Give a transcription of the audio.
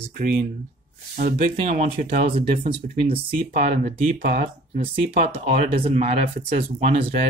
Green. Now the big thing I want you to tell is the difference between the C part and the D part. In the C part, the order doesn't matter. If it says 1 is red